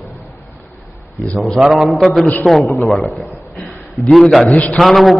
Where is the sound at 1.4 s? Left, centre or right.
Centre.